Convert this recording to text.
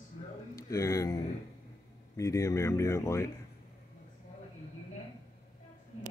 In medium ambient light.